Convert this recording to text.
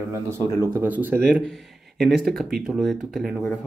Hablando sobre lo que va a suceder en este capítulo de tu telenovela.